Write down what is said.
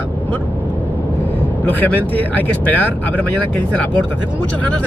Bueno, lógicamente hay que esperar a ver mañana qué dice Laporta. Tengo muchas ganas de